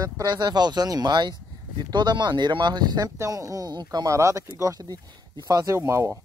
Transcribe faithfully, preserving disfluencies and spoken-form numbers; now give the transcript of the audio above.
Preservar os animais de toda maneira, mas sempre tem um, um, um camarada que gosta de, de fazer o mal, ó.